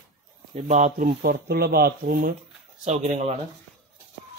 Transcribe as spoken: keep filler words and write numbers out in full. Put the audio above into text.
ഈ ബാത്റൂം, പുറത്തുള്ള ബാത്റൂം സൗകര്യങ്ങളാണ്.